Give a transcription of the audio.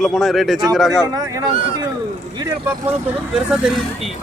போனால் ரேட் வச்சுங்கிறாங்க. ஏன்னா குட்டி வீடியோவில் பார்க்கும்போது பெருசாக தெரியுது குட்டி.